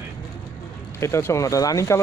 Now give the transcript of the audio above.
এটা হচ্ছে ওনাটা রানিং কালার।